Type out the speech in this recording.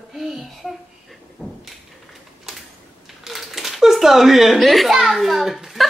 Está bien, está bien.